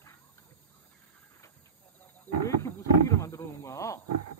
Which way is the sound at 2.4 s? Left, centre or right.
Left.